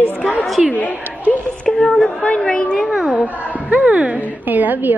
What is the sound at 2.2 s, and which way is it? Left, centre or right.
Speech, left.